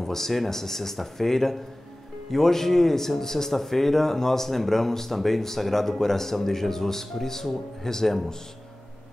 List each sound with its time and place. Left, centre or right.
0.0 s speech: centre